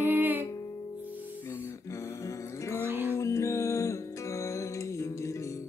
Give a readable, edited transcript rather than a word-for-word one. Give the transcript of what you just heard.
Mga araw na kay dilim.